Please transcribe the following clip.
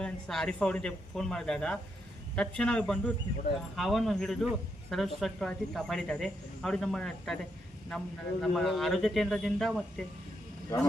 ಆರಿಫ್ ಅವರಿಗೆ ಫೋನ್ ಮಾಡಿದಾಗ ತಕ್ಷಣವೇ ಬಂದು ಹಾವನ್ನು ಹಿಡಿದು ಸುರಕ್ಷಿತವಾಗಿ ಕಾಪಾಡಿದ್ದಾರೆ. ಅವರು ನಮ್ಮ ಆರೋಗ್ಯ ಕೇಂದ್ರದಿಂದ ಮತ್ತು.